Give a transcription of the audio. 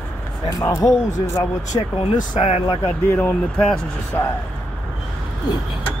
And my hoses, I will check on this side like I did on the passenger side.